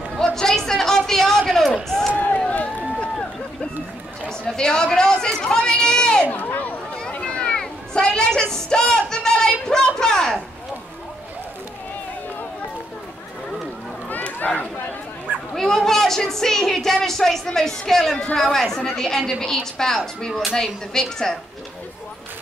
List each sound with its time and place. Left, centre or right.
0.2 s a sound: centre
2.1 s run: left
4.3 s chatter: centre
6.3 s a sound: left
7.1 s a sound: left
14.4 s speech: left
15.5 s a woman's voice: centre
18.1 s speech: left
18.4 s a woman's voice: centre